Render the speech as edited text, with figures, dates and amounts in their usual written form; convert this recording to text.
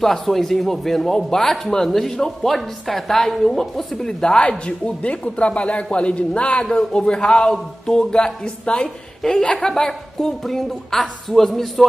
Situações envolvendo ao Batman, a gente não pode descartar em nenhuma possibilidade o Deku trabalhar com a Lady Nagant, Overhaul, Toga, Stein e acabar cumprindo as suas missões.